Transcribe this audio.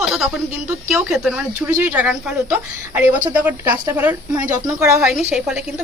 হতো তখন কিন্তু কেউ খেত না, মানে ঝুড়ি ঝুড়ি ড্রাগন ফল হতো। আর এবছর দেখো গাছটা ভালো মানে যত্ন করা হয়নি, সেই ফলে কিন্তু।